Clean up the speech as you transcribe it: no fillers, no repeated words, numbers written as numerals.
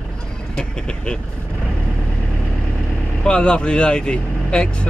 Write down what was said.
What a lovely lady. Excellent.